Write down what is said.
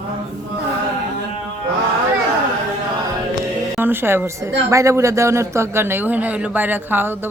মানুষ আয় পড়ছে, বাইরে বুড়া দেওয়ানোর তো আজ্ঞা নেই, ওখানে হইলো বাইরে খাওয়া দাওয়া।